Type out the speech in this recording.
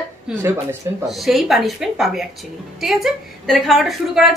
সে punishment পাবে, সেই punishment পাবে অ্যাকচুয়ালি। ঠিক আছে, তাহলে খাওয়াটা শুরু করা।